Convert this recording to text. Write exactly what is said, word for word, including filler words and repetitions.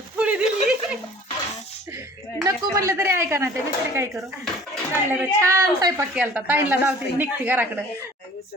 पुढे दिली. नको म्हणलं तरी ऐका ना ते, मी तरी काय करू. चाललं तर छान स्वयंपाक केलता. ताईंला धावते, निघते घराकडं.